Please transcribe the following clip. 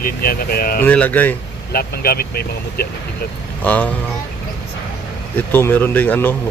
Linya na kaya Nilagay. Lahat ng gamit may mga mutya ng kilat. Ah. Ito meron ding ano,